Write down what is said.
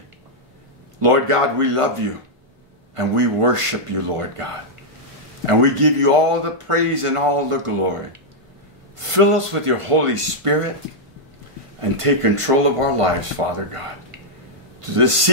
Lord God, we love you and we worship you, Lord God. And we give you all the praise and all the glory. Fill us with your Holy Spirit and take control of our lives, Father God. To this